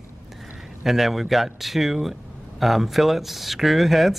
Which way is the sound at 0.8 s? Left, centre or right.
Centre.